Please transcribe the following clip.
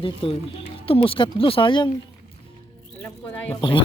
Dito. Ito, Muscat Blue, sayang. Alam ko na yung.